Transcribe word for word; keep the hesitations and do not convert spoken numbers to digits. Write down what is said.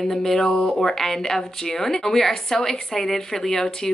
In the middle or end of June. And we are so excited for Leo to